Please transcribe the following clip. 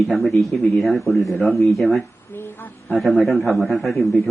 ทำไม่ดีคิดไม่ดีทำให้คนอื่นเดือดร้อนมีใช่ไหม มีครับ ทำไมต้องทำมาทั้งที่มันเป็น